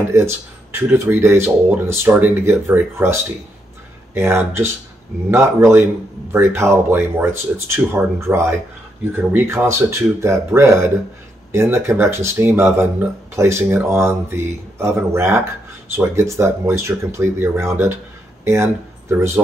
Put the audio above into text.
It's 2 to 3 days old and it's starting to get very crusty and just not really very palatable anymore. It's too hard and dry. You can reconstitute that bread in the convection steam oven, placing it on the oven rack so it gets that moisture completely around it, and the result.